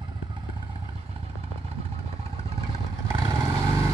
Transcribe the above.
(no speech)